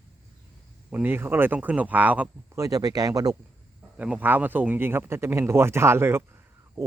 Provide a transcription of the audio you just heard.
วันนี้เขาก็เลยต้องขึ้นมะพร้าวครับ เพื่อจะไปแกงปลาดุก แต่มะพร้าวมันสูงจริงๆครับถ้าจะไม่เห็นตัวอาจารย์เลยครับ